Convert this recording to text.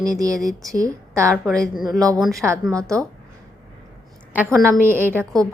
দিয়ে দিচ্ছি, তারপরে লবণ স্বাদ মতো। এখন আমি এইটা খুব